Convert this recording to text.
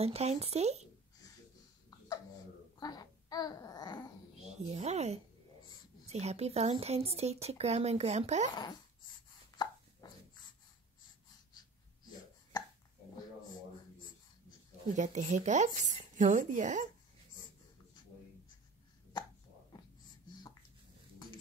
Valentine's Day? Yeah. Say happy Valentine's Day to Grandma and Grandpa. You got the hiccups? Oh, yeah.